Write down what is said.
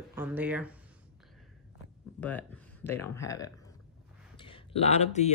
On there, but they don't have it. A lot of the